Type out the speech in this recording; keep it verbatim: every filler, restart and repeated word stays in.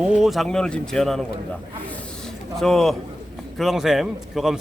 그 장면을 지금 재현하는 겁니다. 저 교장쌤, 교감.